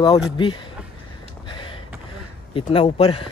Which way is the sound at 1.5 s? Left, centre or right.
Centre.